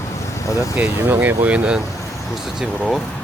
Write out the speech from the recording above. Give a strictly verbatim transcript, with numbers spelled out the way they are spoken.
어저께 유명해 보이는 국수집으로.